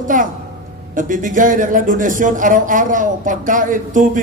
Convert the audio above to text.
Nagbibigay ng donasyon araw-araw, pagkain, tubig.